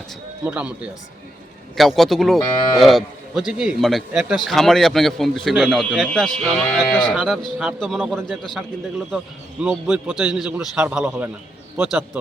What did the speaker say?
মোটামুটি আছে। কতগুলো হচ্ছে কি মানে একটা খামারি আপনাকে ফোন দিচ্ছে এগুলো নেওয়ার জন্য? একটা ষাঁড় তো মনে করেন যে একটা ষাঁড় কিনতে গেলে তো 90-85 নিচে কোনো সার ভালো হবে না, 75।